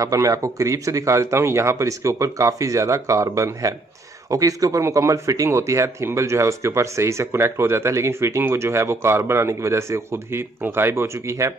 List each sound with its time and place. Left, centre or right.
0.0 s speech: right